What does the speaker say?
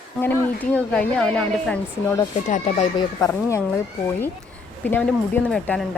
അങ്ങനെ മീറ്റിംഗ് ഒക്കെ കഴിഞ്ഞ് അവൻ അവന്റെ ഫ്രണ്ട്സിനോടൊക്കെ ടാറ്റ ബൈ ബൈ ഒക്കെ പറഞ്ഞ് ഞങ്ങൾ പോയി. പിന്നെ അവന്റെ മുടിയൊന്ന് വെട്ടാനുണ്ട്.